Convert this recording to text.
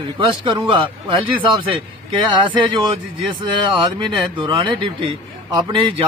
Request करूंगा LG साहब से कि ऐसे जो जिस आदमी ने दौरान ड्यूटी अपनी।